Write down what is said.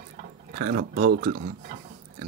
Kind of bugs them. And